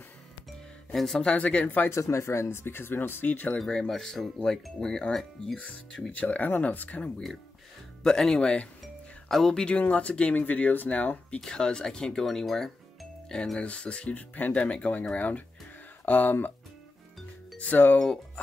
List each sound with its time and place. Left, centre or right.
0.5 s music: centre
1.2 s speech: left
1.9 s speech: left
3.6 s speech: centre; by 7.1 s left
8.0 s speech: centre
9.8 s speech: left
11.4 s speech: centre
13.6 s speech: left
17.9 s speech: centre